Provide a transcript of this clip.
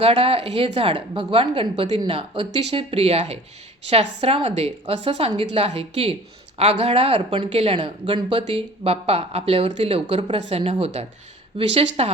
आघाडा हे झाड भगवान गणपतींना अतिशय प्रिय आहे. शास्त्रामध्ये असं सांगितलं आहे की आघाडा अर्पण केल्यानं गणपती बाप्पा आपल्यावरती लवकर प्रसन्न होतात. विशेषतः.